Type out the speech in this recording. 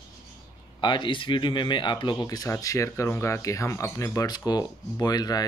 आज इस वीडियो में मैं आप लोगों के साथ शेयर करूंगा कि हम अपने बर्ड्स को बॉयल राइस।